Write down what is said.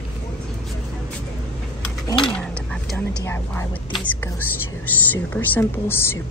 And I've done a DIY with these ghosts too. Super simple, super